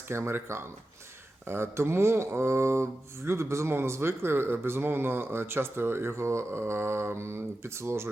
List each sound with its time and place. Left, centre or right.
0.1 s speech: right